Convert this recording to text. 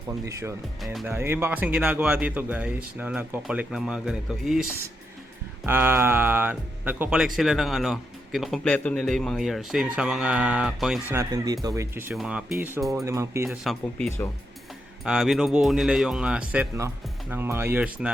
Condition. And yung iba kasing ginagawa dito, guys, na nagko-collect ng mga ganito is nagko-collect sila ng ano, kinukumpleto nila yung mga years. Same sa mga coins natin dito, which is yung mga piso, 5 piso, 10 piso. Binubuo nila yung set, no, ng mga years na.